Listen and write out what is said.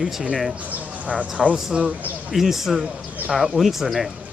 尤其呢，潮湿、阴湿，蚊子呢。